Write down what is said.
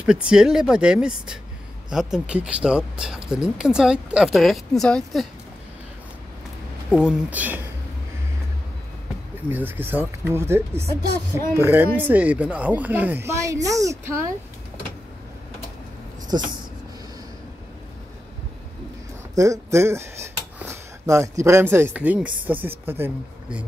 Spezielle bei dem ist, er hat den Kickstart auf der linken Seite, auf der rechten Seite. Und wie mir das gesagt wurde, ist die Bremse eben auch rechts. Bei Langenthal? Ist das... Nein, die Bremse ist links, das ist bei dem links.